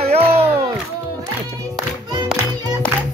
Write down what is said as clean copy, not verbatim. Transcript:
Dios.